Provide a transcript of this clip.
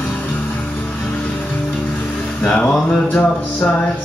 Now on the dockside.